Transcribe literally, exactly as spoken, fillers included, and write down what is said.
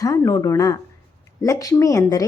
ನೋಡೋಣ. ಲಕ್ಷ್ಮಿ ಎಂದರೆ.